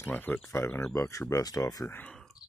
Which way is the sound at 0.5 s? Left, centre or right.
Left.